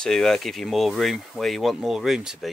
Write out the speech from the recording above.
to give you more room where you want more room to be.